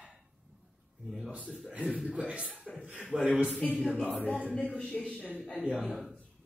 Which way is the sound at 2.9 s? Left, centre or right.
Centre.